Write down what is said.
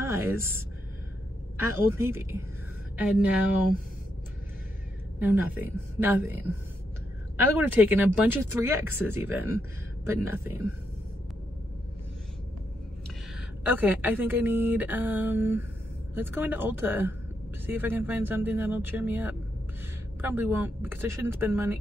Size at Old Navy. And now nothing, nothing. I would have taken a bunch of 3Xs even, but nothing. Okay, I think I need, let's go into Ulta, see if I can find something that'll cheer me up. Probably won't because I shouldn't spend money.